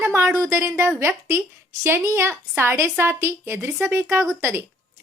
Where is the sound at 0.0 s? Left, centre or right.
Right.